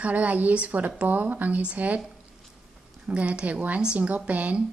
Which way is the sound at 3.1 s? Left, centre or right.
Right.